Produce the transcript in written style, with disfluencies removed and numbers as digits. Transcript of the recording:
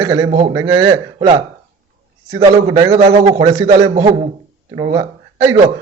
ကိုင်လည်းမဟုတ်၊ နိုင်ငံရဲ့ ဟုတ်လား စစ်သားလို့ နိုင်ငံသားကောင်းကိုခေါ်တဲ့ စစ်သားလည်းမဟုတ်ဘူး ကျွန်တော်တို့က။ အဲ့တော့